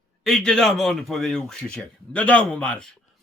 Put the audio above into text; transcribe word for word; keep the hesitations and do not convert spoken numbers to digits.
Idź do domu, on powiedział Krzysiek. Do domu marsz.